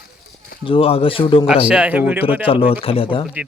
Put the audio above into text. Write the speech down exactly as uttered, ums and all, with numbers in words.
जो आगाशिव डोंगर आहे तो उतरत चाललो आहोत खाली आता.